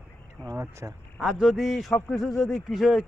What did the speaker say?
আচ্ছা। আর যদি সব কিছু যদি কৃষক।